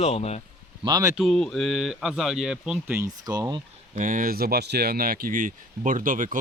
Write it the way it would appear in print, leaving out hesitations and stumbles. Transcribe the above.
Mamy tu azalię pontyńską. Zobaczcie, na jaki bordowy